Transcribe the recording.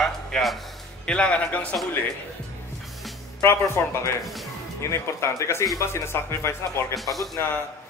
Yan. Kailangan hanggang sa huli, proper form pa rin. Yun ang importante. Kasi iba sinasacrifice na porket pagod na.